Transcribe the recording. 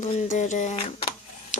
분들은.